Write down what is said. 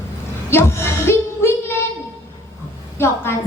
หยอกกันวิ่งวิ่งเล่น หยอกกัน